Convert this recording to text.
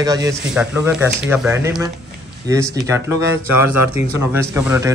ये इसकी कैटलॉग है, कैसरिया ब्रांड नेम है। ये इसकी कैटलॉग है, 4390 इसके ऊपर।